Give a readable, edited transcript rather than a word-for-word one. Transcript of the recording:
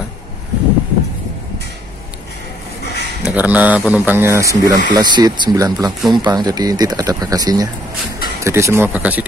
Nah, karena penumpangnya 19 seat, 19 penumpang, jadi tidak ada bagasinya. Jadi semua bagasi.